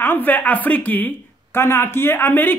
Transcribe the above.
An fɛ Afiriki ka na k'i ye Ameriki.